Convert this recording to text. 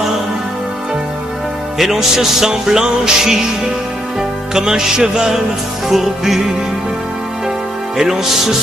Et l'on se sent blanchi comme un cheval fourbu, et l'on se